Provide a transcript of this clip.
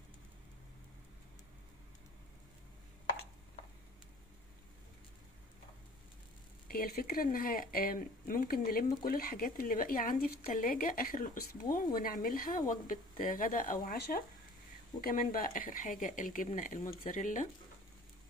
هي الفكرة انها ممكن نلم كل الحاجات اللي باقية عندي في التلاجة آخر الأسبوع ونعملها وجبة غدا أو عشاء. وكمان بقى آخر حاجة الجبنة الموتزاريلا.